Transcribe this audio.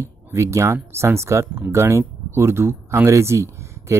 विज्ञान, संस्कृत, गणित, उर्दू, अंग्रेजी के।